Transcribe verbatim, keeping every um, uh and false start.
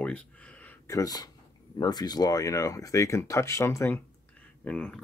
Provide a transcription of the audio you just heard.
Always. 'Cause Murphy's Law, you know, if they can touch something and